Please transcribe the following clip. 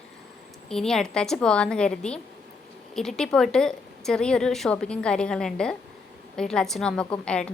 ഇനി അടുത്താഴ്ച പോകാമെന്ന് കരുതി. ഇരിട്ടി പോയിട്ട് ചെറിയൊരു ഷോപ്പിങ്ങും കാര്യങ്ങളുണ്ട്. വീട്ടിൽ അച്ഛനും അമ്മക്കും ഏട്ടനും.